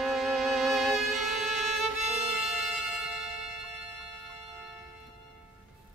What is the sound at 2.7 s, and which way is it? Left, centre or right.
Music, centre.